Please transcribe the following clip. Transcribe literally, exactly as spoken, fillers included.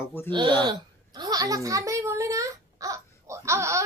คู่เทื่อ เออเอาเอาหลักฐานมาให้หมดเลยนะเอาเอาเอา